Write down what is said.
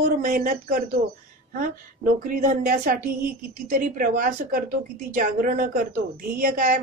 मेहनत करतो, हा नोकरी धंद्यासाठीही कितीतरी प्रवास करतो, किती जागरण करतो. ध्येय काय?